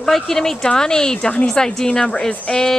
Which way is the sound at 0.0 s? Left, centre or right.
Centre.